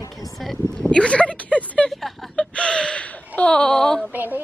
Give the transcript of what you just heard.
Kiss it. You were trying to kiss it? Yeah. Oh.